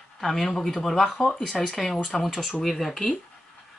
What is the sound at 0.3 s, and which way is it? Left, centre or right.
Speech, centre.